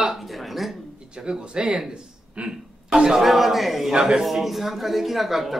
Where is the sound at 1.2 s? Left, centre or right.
Right.